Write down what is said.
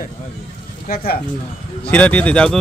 ଶିରା ଟିକେ ଦେଇଦେ ଆଉ।